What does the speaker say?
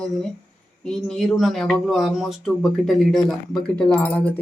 ಇದ್ದೀನಿ. ಈ ನೀರು ನಾನು ಯಾವಾಗಲೂ ಆಲ್ಮೋಸ್ಟು ಬಕೆಟಲ್ಲಿ ಇಡಲ್ಲ, ಬಕೆಟೆಲ್ಲ ಹಾಳಾಗುತ್ತೆ.